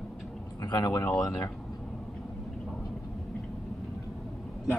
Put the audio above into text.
I kind of went all in there.